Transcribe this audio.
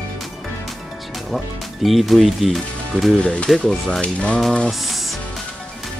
こちらは DVD ブルーレイでございます。